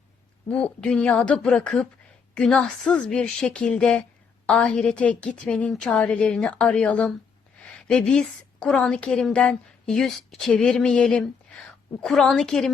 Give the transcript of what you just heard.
Bu dünyada bırakıp günahsız bir şekilde ahirete gitmenin çarelerini arayalım. Ve biz Kur'an-ı Kerim'den yüz çevirmeyelim. Kur'an-ı Kerim.